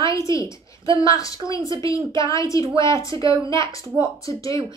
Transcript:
The masculines are being guided where to go next, what to do.